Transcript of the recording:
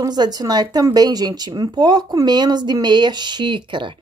Vamos adicionar também, gente, um pouco menos de meia xícara.